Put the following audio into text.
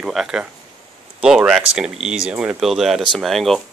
Whacker. Blower rack's going to be easy. I'm going to build it out of some angle.